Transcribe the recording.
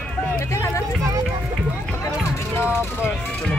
No, pues.